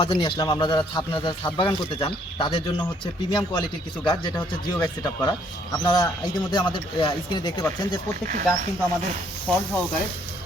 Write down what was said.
মাঝে নিয়ে আসলাম। আপনারা যারা ছাদ বাগান করতে চান তাদের জন্য হচ্ছে প্রিমিয়াম কোয়ালিটির কিছু গাছ, যেটা হচ্ছে geo bag set up করা। আপনারা ইতিমধ্যে আমাদের স্ক্রিনে দেখতে পাচ্ছেন যে প্রত্যেকটি গাছ কিন্তু আমাদের ফল সহকারে।